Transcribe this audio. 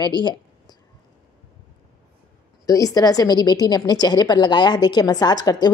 Remedy है। तो इस तरह से मेरी बेटी ने अपने चेहरे पर लगाया है। देखिए मसाज करते हुए।